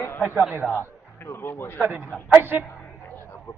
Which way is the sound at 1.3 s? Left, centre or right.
Left.